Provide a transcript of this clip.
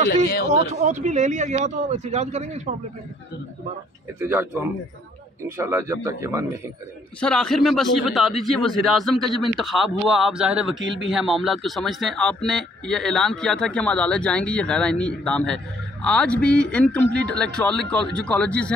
Oath भी ले लिया गया तो एहतजाज करेंगे इस मामले पे दोबारा? एहतजाज तो हम इंशाल्लाह जब तक ईमान में ही करेंगे। सर, आखिर में बस ये बता दीजिए, वज़ीर आज़म का जब इंतखाब हुआ, आप ज़ाहिर वकील भी हैं, मामलात को समझते हैं, आपने ये ऐलान किया था कि हम अदालत जाएंगे, ये गैर आइनी इकदाम है। आज भी इनकम्प्लीट इलेक्ट्रॉनिक जो कॉलेजेस हैं।